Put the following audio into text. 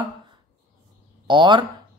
और।